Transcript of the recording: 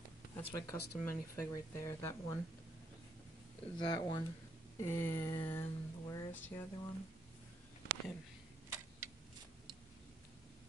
That's my custom minifig right there. That one. That one. And where is the other one? Him.